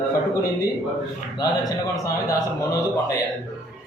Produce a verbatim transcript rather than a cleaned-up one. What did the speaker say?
పట్టుకునింది Raja Chinnakonda Swamy, Dasari Manoj, Kondaiah.